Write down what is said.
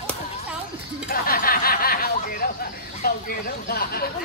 Ok đó. Ok đó.